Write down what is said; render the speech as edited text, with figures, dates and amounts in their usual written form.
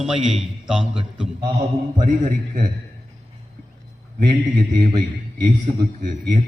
சுமையை தாங்கட்டும். ஆகவும் பரிகரிக்க வேண்டிய தேவை இயேசுவுக்கு.